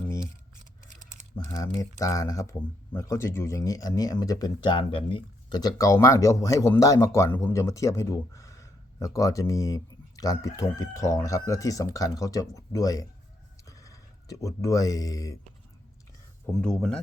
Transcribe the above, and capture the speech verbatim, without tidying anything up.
มี มหาเมตตานะครับผมมันก็จะอยู่อย่างนี้ อันนี้มันจะเป็นจานแบบนี้จะจะเก่ามากเดี๋ยวให้ผมได้มาก่อนผมจะมาเทียบให้ดู แล้วก็จะมีการปิดทงปิดทองนะครับ และที่สำคัญเขาจะอุดด้วย จะอุดด้วย ผมดูมันน่า